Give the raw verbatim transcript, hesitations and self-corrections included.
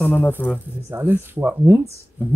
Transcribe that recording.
Von der Natur. Das ist alles vor uns. Mhm.